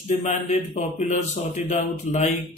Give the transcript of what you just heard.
Demanded, popular, sorted out, liked.